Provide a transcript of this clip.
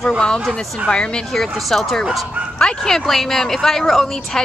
Overwhelmed in this environment here at the shelter, which I can't blame him. If I were only 10